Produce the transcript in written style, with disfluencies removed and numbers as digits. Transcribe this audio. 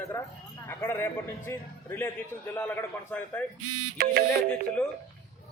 దగ్గర అక్కడ రేపటి నుంచి రిలే దీక్షలు జిల్లాలో కూడా కొనసాగుతాయి. ఈ రిలే దీక్షలు.